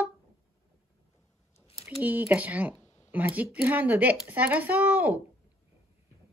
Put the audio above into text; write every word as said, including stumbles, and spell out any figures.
ピーガシャン。マジックハンドで探そう。